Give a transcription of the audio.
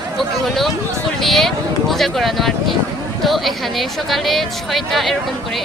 ওকে হলো ফুল দিয়ে পূজা করানো আর কি। তো এখানে সকালে 6টা এরকম করে।